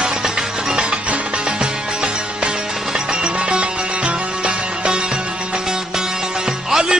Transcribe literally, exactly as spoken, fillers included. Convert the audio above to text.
Ali.